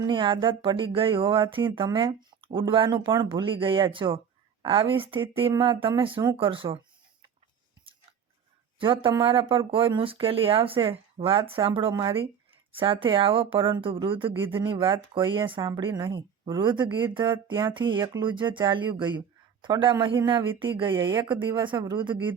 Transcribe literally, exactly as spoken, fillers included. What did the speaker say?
આદત પડી ગઈ હોવાથી તમે ઉડવાનું પણ ભૂલી ગયા છો. આવી સ્થિતિમાં તમે શું કરશો? જો તમારા પર કોઈ મુશ્કેલી આવશે? વાત સાંભળો, મારી સાથે આવો. પરંતુ વૃદ્ધ ગીધની વાત કોઈએ સાંભળી નહીં. વૃદ્ધ ગીધ ત્યાંથી એકલું જ ચાલ્યું ગયું. થોડા મહિના વીતી ગયા. એક દિવસ વૃદ્ધ ગીધ.